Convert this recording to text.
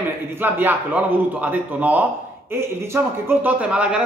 ed i club di A che lo hanno voluto ha detto no, e diciamo che col Tottenham ha la garanzia.